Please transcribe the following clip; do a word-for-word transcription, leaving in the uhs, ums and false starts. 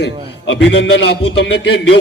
અભિનંદન આપું તમને કે નેવું.